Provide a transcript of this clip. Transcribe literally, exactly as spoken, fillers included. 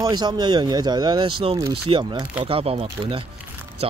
開心一樣嘢就係咧，National Museum 咧，國家博物館咧。就